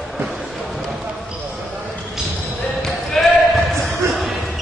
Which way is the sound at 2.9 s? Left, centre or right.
Centre.